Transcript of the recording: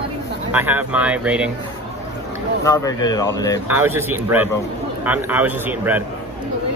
I have my rating. Not very good at all today. I was just eating bread. I was just eating bread.